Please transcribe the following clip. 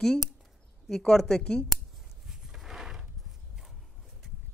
Aqui e corto aqui.